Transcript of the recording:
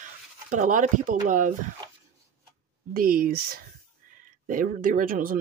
But a lot of people love these, the originals.